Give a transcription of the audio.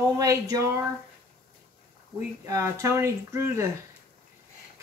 Homemade jar. Tony drew the